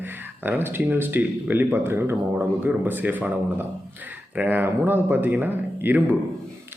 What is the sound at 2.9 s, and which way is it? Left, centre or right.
A man's voice, right.